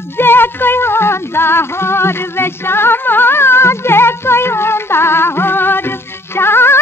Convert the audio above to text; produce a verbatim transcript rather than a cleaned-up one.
जे कोई होंदा होर वे शामा, जे कोई होंदा होर।